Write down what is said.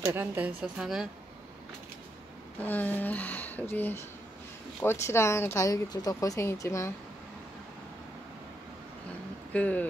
베란다에서 사는 우리 꽃이랑 다육이들도 고생이지만 그.